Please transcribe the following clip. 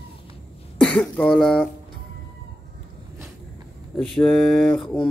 Qala Syekh.